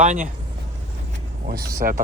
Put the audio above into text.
Ось все.